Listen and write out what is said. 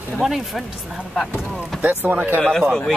The one in front doesn't have a back door. That's the one I came up on.